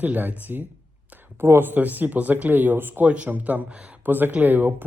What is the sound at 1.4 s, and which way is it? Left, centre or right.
Speech, right.